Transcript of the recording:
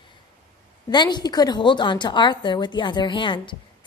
Then he could hold on to Arthur with the other hand.